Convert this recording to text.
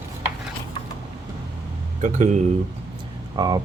ก็คือ